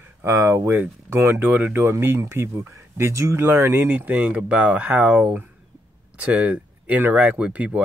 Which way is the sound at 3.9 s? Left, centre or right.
Centre.